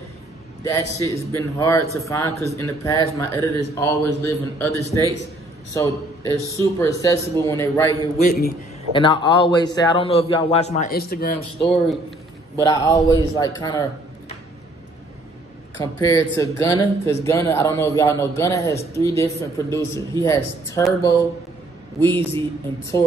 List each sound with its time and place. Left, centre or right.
0.7 s a man's voice: centre
8.2 s a man's voice: left
8.9 s a man's voice: centre; by 11.3 s left
11.3 s a man's voice: left
15.8 s speech: centre
22.0 s speech: centre